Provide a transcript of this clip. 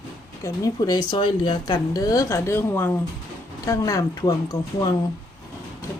ก็มีผู้ใดซอยเหลือกันเด้อค่ะเด้อห่วง ทั้งน้ำท่วมก็ห่วง เขา